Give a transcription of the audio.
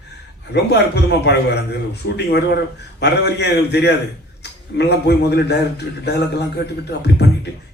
ரொம்ப அற்புதமாக பழகுவார். அந்த ஷூட்டிங் வர்ற வரைக்கும் எங்களுக்கு தெரியாது. நம்மெல்லாம் போய் முதல்ல டைரக்டர் டைலாக்கெல்லாம் கேட்டுக்கிட்டு அப்படி பண்ணிட்டு.